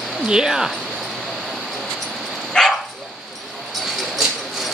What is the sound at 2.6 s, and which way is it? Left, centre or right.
Dog, centre.